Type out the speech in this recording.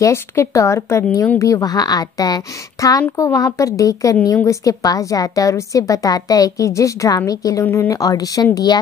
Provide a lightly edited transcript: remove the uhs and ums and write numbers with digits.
Guest के तौर पर न्यूंग भी वहां आता है। थान को वहां पर देखकर न्यूंग उसके पास जाता है और उससे बताता है कि जिस ड्रामे के लिए उन्होंने ऑडिशन दिया।